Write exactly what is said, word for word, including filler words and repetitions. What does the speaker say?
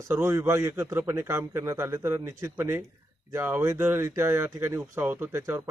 सर्व विभाग एकत्रपणे काम करण्यात आले तर निश्चितपणे ज्या अवैधरित्या या ठिकाणी उपसा होतो त्याच्यावर.